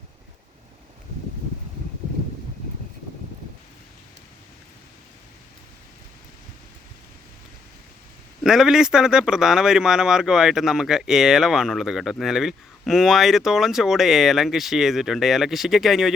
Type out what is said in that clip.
നിലവിൽ ഈ സ്ഥലത്തെ പ്രധാന വരുമാന മാർഗ്ഗമായിട്ട് നമുക്ക് ഏലമാണുള്ളത് കേട്ടോ. നിലവിൽ 3000-ഓളം ചുവട് ഏലം കൃഷി ചെയ്തിട്ടുണ്ട്. ഏലകൃഷിക്കൊക്കെ അനുയോജ്യ.